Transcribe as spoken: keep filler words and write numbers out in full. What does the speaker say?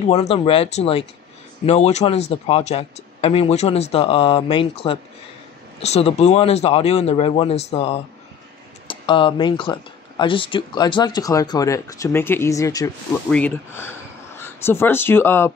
One of them red to like know which one is the project. I mean, which one is the uh, main clip. So the blue one is the audio and the red one is the uh, main clip. I just do. I just like to color code it to make it easier to read. So first you uh.